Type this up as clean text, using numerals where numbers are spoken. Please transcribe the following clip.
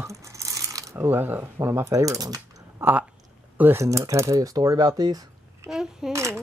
Oh, that's one of my favorite ones. Listen, can I tell you a story about these? Mm-hmm.